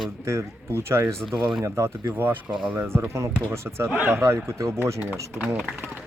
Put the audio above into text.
Ти получаєш задоволення, да, тобі важко, але за рахунок того, що це та гра, яку ти обожнюєш, тому.